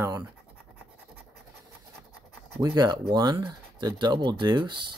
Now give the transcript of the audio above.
We got one, the double deuce.